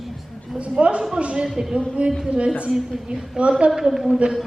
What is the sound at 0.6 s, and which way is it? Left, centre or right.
Speech, right.